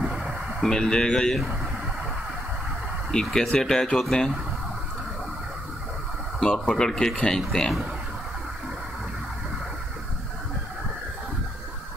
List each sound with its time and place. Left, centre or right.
0.0 s a sound: centre
0.6 s speech: centre
3.1 s speech: centre
6.4 s speech: centre